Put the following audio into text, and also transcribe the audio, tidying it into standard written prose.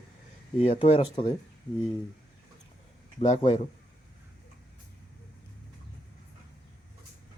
ఈ earth wire వస్తుంది, ఈ బ్లాక్ వైరు.